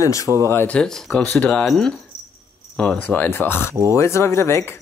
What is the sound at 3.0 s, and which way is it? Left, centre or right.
Speech, left.